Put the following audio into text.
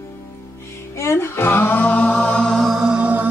In